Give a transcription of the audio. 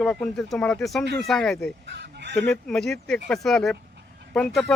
किंवा कोणतरी तुम्हाला ते समजून सांगायचं आहे. तुम्ही म्हणजे ते कसं झालं, पंतप्रधान.